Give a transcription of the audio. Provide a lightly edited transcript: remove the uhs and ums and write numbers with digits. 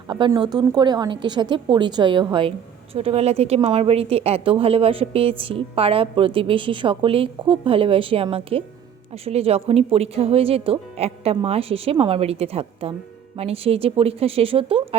আবার নতুন করে অনেকের সাথে পরিচয়ও হয়। ছোটোবেলা থেকে মামার বাড়িতে এত ভালোবাসা পেয়েছি, পাড়া প্রতিবেশী সকলেই খুব ভালোবাসে আমাকে। আসলে যখনই পরীক্ষা হয়ে যেত একটা মাস এসে মামার বাড়িতে থাকতাম, মানে সেই যে পরীক্ষা শেষ হতো।